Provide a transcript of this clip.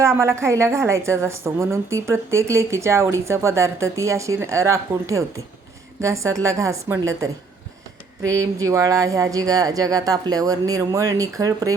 आम्हाला खायला घालायचाच असतो, म्हणून ती प्रत्येक लेकीच्या आवडीचा पदार्थ ती अशी राखून ठेवते. घासातला घास म्हणलं तरी प्रेम जिव्हाळा ह्या जगात आपल्यावर निर्मळ निखळ प्रेम.